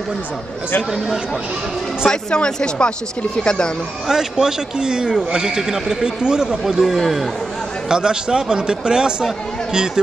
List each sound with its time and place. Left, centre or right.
2.0 s speech: left
4.1 s speech: centre
6.5 s a man's voice: centre
7.9 s speech: centre